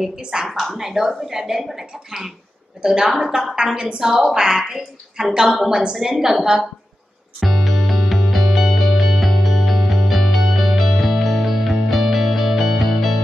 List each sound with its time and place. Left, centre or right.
0.2 s speech: centre
0.5 s speech: centre
0.7 s a woman's voice: centre
5.9 s speech: centre
7.3 s music: centre